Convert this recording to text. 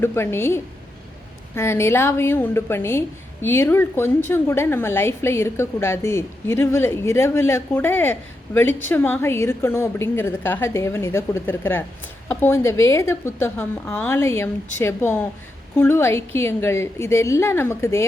பண்ணி நிலாவையும் உண்டு பண்ணி இருள் கொஞ்சம் கூட நம்ம லைஃப்பில் இருக்கக்கூடாது, இரவில் கூட வெளிச்சமாக இருக்கணும் அப்படிங்கிறதுக்காக தேவன் இதை கொடுத்துருக்கிறார். அப்போது இந்த வேத புத்தகம், ஆலயம், செபம், குழு ஐக்கியங்கள் இதெல்லாம் நமக்கு.